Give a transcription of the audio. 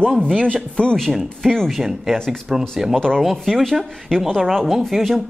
One Fusion, é assim que se pronuncia, Motorola One Fusion e o Motorola One Fusion.